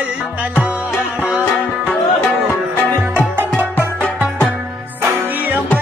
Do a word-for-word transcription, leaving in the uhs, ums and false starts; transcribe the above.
ته لاړه. زړګیه.